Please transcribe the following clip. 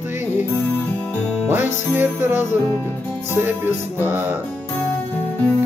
Моя смерть разрубит цепи сна.